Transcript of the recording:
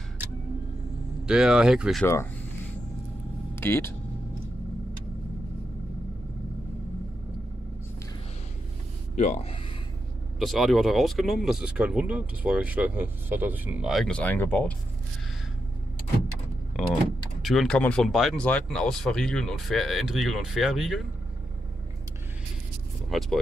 Der Heckwischer geht. Ja, das Radio hat er rausgenommen, das ist kein Wunder. Das hat er sich ein eigenes eingebaut. Ja. Türen kann man von beiden Seiten aus verriegeln und entriegeln und verriegeln. Heizbar.